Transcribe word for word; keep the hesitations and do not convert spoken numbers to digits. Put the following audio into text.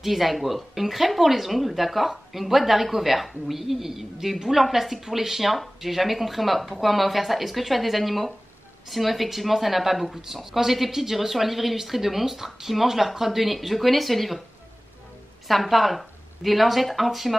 Desigual. Une crème pour les ongles, d'accord. Une boîte d'haricots verts, oui. Des boules en plastique pour les chiens. J'ai jamais compris pourquoi on m'a offert ça. Est-ce que tu as des animaux? Sinon effectivement ça n'a pas beaucoup de sens. Quand j'étais petite, j'ai reçu un livre illustré de monstres qui mangent leurs crottes de nez. Je connais ce livre. Ça me parle. Des lingettes Intima.